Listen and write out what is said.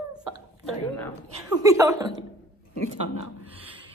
I don't know. We don't know. We don't know.